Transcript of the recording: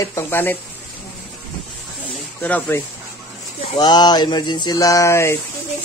Pangpanit. Tara, pre. Wow, emergency light.